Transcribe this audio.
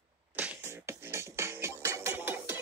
(no speech)